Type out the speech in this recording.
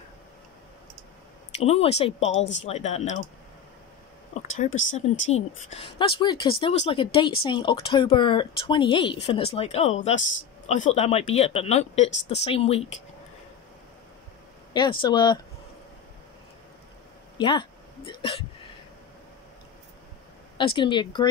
I don't know why I say balls like that now. October 17th. That's weird, because there was like a date saying October 28th, and it's like, oh, that's... I thought that might be it, but nope, it's the same week. Yeah, so, yeah. That's gonna be a great